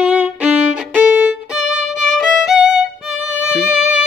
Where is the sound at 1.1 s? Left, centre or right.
Right.